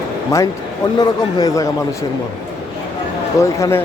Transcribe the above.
Mind অন্যরকম হয়ে যায় মানুষের মন। তো এখানে।